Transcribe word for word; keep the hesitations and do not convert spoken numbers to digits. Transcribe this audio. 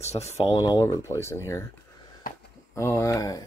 Stuff falling all over the place in here. All right.